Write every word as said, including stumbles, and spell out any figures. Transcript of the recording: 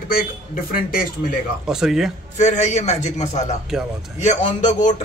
पे एक different test मिलेगा। और सर ये? फिर है ये मैजिक मसाला। क्या बात है। ये on the go.